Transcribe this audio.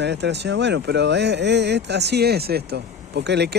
Bueno, pero así es esto, porque le queda.